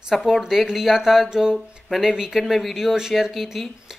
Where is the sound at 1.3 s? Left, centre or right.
Centre.